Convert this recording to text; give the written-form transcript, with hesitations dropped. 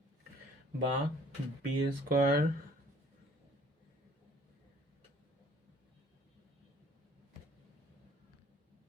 বা B square.